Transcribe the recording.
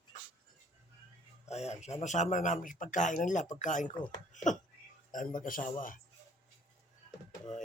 Ayan, sama-sama namin sa pagkain nila, pagkain ko. Ayan, mag-asawa.